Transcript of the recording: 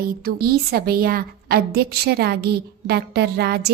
ಈ ಸಭೆಯ ಅಧ್ಯಕ್ಷರಾಗಿ ಡಾಕ್ಟರ್.